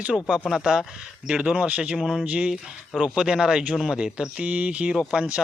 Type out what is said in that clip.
रोपं आपण आता 1.5-2 वर्षाची म्हणून जी रोपं देणार आहे जूनमध्ये, तर ती ही रोपांच्या.